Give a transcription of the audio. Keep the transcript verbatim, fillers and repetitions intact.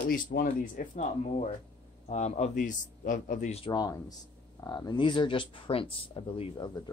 At least one of these, if not more, um, of these of, of these drawings. Um, and these are just prints, I believe, of the drawings.